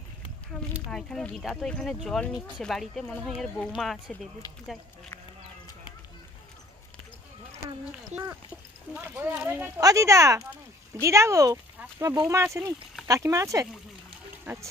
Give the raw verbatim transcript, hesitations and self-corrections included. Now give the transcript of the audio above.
আর এখানে দিদা তো এখানে জল নিচ্ছে, বাড়িতে মনে হয় এর বৌমা আছে, দেবে। যাই। ও দিদা, দিদা গো, তোমার বৌমা আছে নি? কাকিমা আছে? আচ্ছা।